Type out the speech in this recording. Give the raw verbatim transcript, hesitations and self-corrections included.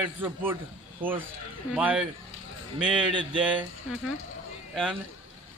To put horse, my maid there, and.